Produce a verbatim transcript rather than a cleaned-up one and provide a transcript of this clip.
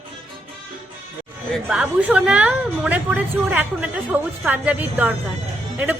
বাবু সোনা মনে পড়েছে ওর এখন একটা সবুজ পাঞ্জাবির দরকার, একটা।